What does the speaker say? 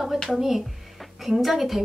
했더니 굉장히